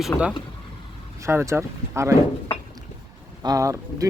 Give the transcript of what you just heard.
সুতা 4.5, 2.5 আর 2।